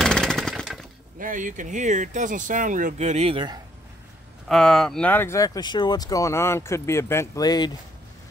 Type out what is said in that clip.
Now you can hear it doesn't sound real good either. Not exactly sure what's going on. Could be a bent blade.